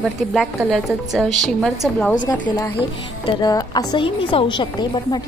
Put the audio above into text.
वरती ब्लॅक कलरचं शिमरचं ब्लाऊज घातलेलं आहे. तर असंही मी जाऊ शकते, बट म्हटलं.